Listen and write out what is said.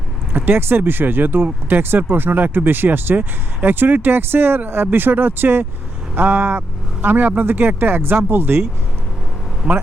ট্যাক্সের বিষয়ে, যেহেতু ট্যাক্সের প্রশ্নটা একটু বেশি আসছে, অ্যাকচুয়ালি ট্যাক্সের বিষয়টা হচ্ছে, আমি আপনাদেরকে একটা এক্সাম্পল দিই। মানে